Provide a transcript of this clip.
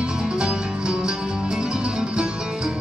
(no speech)